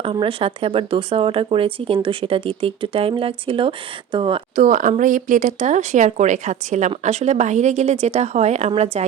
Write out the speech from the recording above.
আমরা সাথে আবার দোসা অর্ডার করেছি, কিন্তু সেটা দিতে একটু টাইম লাগছিল। তো তো আমরা এই প্লেটারটা শেয়ার করে খাচ্ছিলাম। আসলে বাইরে গেলে যেটা হয়, আমরা যাই।